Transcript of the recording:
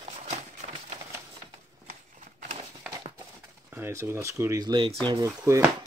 All right, so we're gonna screw these legs in real quick.